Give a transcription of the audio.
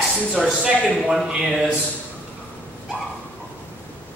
Since our second one is